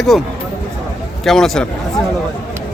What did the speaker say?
আলাইকুম, কেমন আছেন আপনি?